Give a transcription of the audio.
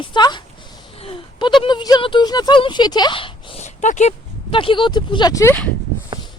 Miejsca. Podobno widziano to już na całym świecie. Takiego typu rzeczy.